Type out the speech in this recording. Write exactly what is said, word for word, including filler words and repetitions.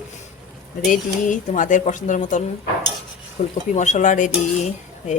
Ready, তোমাদের পছন্দের মতন ফুলকপি মশলা রেডি। হয়ে।